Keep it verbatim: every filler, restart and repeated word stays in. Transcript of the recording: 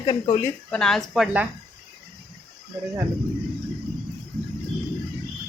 कणकवलीत, पण आज पडला, बरं झालं.